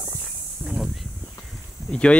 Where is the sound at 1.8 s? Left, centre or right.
Centre.